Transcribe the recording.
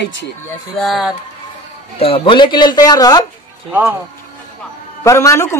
छै। Yes sir. तऽ बोले के लेल तैयार रहब? हाँ। परमाणु।